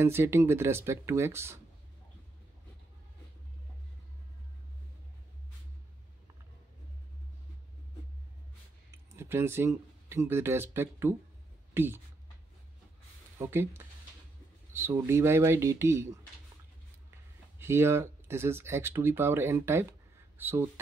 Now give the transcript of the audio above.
Differentiating with respect to x, differentiating with respect to t. Okay, so dy by dt, here this is x to the power n type, so